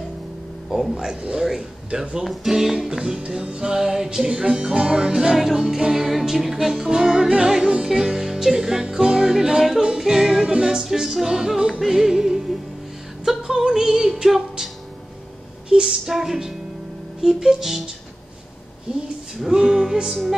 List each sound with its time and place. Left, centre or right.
0.7 s music: centre
2.2 s music: centre
2.9 s music: right
4.3 s music: right; by 14.7 s centre
15.7 s a woman's voice: centre
17.2 s music: centre
19.5 s music: centre